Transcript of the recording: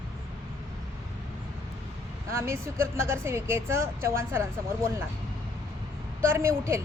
मी स्वीकृत नगरसेविकेचं चव्हाण सरांसमोर बोलणार तर मी उठेल.